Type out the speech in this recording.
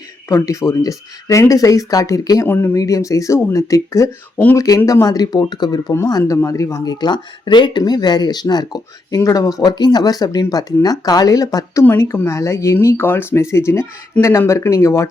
24 inches. ரெண்டு size காட்டியிருக்கேன். ஒன்று மீடியம் சைஸு, ஒன்று திக்கு. உங்களுக்கு எந்த மாதிரி போட்டுக்க விருப்பமோ அந்த மாதிரி வாங்கிக்கலாம். ரேட்டுமே வேரியேஷனாக இருக்கும். எங்களோட ஒர்க்கிங் ஹவர்ஸ் அப்படின்னு பார்த்தீங்கன்னா, காலையில் 10 மணிக்கு மேலே எனி கால்ஸ், மெசேஜ்னு இந்த நம்பருக்கு நீங்கள்.